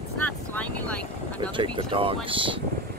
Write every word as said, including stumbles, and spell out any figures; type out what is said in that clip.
It's not slimy like another They take the beach that we went dogs.